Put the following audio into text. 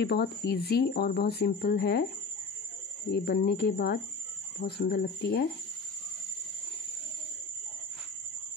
बहुत इजी और बहुत सिंपल है। ये बनने के बाद बहुत सुंदर लगती है।